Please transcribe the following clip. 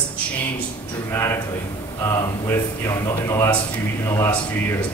Changed dramatically with, you know, in the last few years.